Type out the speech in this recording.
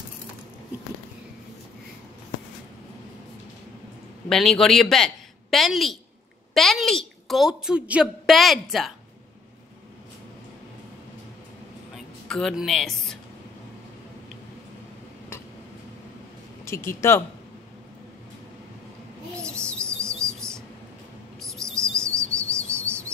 Bentley, go to your bed. Bentley, Bentley, go to your bed. My goodness. Chiquito.